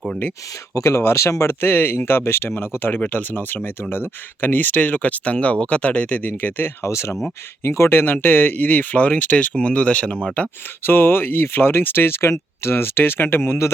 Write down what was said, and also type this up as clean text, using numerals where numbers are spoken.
ఒకవేళ వర్షం పడితే ఇంకా బెస్టే, మనకు తడి పెట్టాల్సిన అవసరం అయితే ఉండదు. కానీ ఈ స్టేజ్లో ఖచ్చితంగా ఒక తడి అయితే దీనికైతే అవసరము. ఇంకోటి ఏంటంటే ఇది ఫ్లవరింగ్ స్టేజ్కు ముందు దశ అన్నమాట. సో ఈ ఫ్లవరింగ్ స్టేజ్ కంటే ముందు.